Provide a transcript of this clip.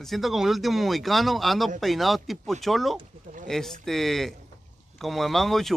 Me siento como el último mohicano, ando peinado tipo cholo, como de mango.